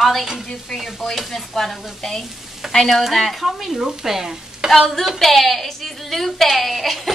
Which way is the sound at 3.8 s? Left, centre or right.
Centre.